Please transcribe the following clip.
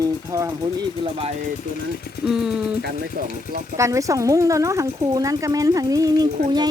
ท่อทางพ้นอีกระบายตัวนั้น อืม กันไว้สองรอบ กันไว้สองมุ้งแล้วเนาะทางครูนั้นก็แม่นทางนี้นี่ครูใหญ่